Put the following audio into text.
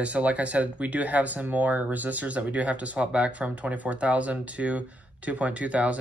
So like I said, we do have some more resistors that we do have to swap back from 24,000 to 2.2 thousand.